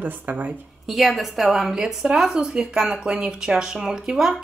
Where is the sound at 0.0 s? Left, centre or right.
Right.